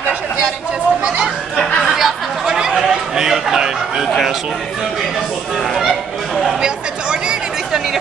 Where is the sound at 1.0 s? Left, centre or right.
Centre.